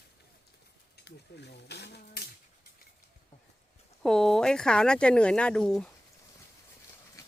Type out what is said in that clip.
ไม่ใช่หน่อไม้ โห ไอ้ขาวน่าจะเหนื่อยน่าดู